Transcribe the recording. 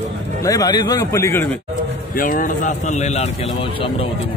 नाही भारी बरं का पलीकडे मी एवढं असताना लय लाड केला बाबा, अमरावती.